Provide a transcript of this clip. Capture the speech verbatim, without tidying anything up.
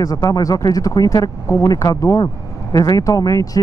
Tá? Mas eu acredito que o intercomunicador eventualmente.